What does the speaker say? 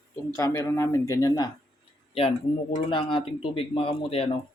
Itong camera namin, ganyan na. Yan, kumukulo na ang ating tubig mga kamote, ano.